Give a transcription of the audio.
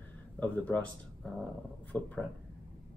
of the breast footprint.